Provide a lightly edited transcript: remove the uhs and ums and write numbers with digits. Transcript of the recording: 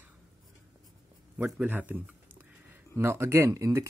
What will happen? Now again, in the